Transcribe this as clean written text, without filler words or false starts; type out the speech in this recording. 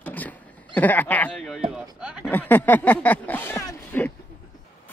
Oh, there you go, you lost. Ah, God.